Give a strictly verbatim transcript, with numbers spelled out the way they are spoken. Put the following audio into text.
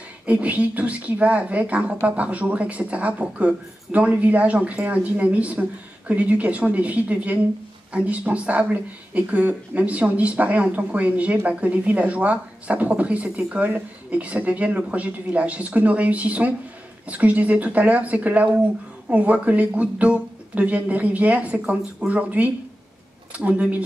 Et puis tout ce qui va avec, un repas par jour, et cetera, pour que dans le village, on crée un dynamisme, que l'éducation des filles devienne indispensable et que même si on disparaît en tant qu'O N G, bah, que les villageois s'approprient cette école et que ça devienne le projet du village. C'est ce que nous réussissons. Ce que je disais tout à l'heure, c'est que là où on voit que les gouttes d'eau deviennent des rivières, c'est quand aujourd'hui, en deux mille